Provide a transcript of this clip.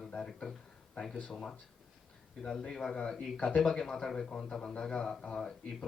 Director, thank you so much. ಇದಲ್ಲದೆ ಇವಾಗ ಈ ಕತೆ ಬಗ್ಗೆ ಮಾತಾಡಬೇಕು ಅಂತ ಬಂದಾಗ ಈ.